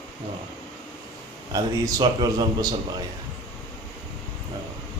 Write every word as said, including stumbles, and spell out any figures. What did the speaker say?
हो. आणि ही सोप्यावर जाऊन बसल बघा या. हो.